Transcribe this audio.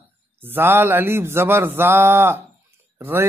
ज़ाल अलिफ ज़बर ज़ा, रे।